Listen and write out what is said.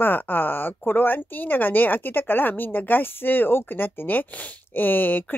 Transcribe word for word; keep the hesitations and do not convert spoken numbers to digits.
まあ、あコロアンティーナがね、明けたからみんな外出多くなってね、えー、